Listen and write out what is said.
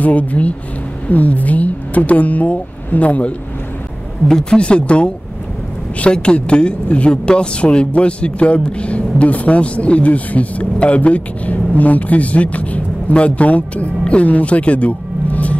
Aujourd'hui une vie totalement normale. Depuis 7 ans, chaque été, je pars sur les voies cyclables de France et de Suisse avec mon tricycle, ma tente et mon sac à dos.